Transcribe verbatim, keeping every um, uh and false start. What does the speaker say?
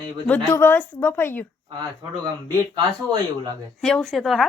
એ બધું બધું બસ બફાઈ ગયું. હા, થોડુંક આમ બીટ કાસું હોય એવું લાગે છે. એવું છે તો હા.